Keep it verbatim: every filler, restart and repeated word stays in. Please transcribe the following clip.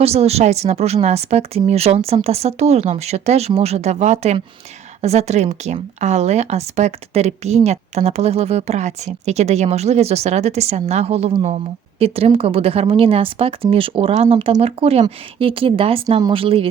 Також залишається напружений аспект між Сонцем та Сатурном, що теж може давати затримки, але аспект терпіння та наполегливої праці, який дає можливість зосередитися на головному. Підтримкою буде гармонійний аспект між Ураном та Меркурієм, який дасть нам можливість.